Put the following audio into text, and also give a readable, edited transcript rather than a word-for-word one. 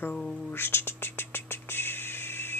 Rose.